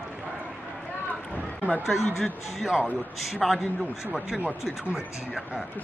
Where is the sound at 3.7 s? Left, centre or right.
Left.